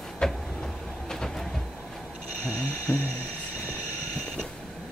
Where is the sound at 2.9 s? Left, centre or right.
Centre.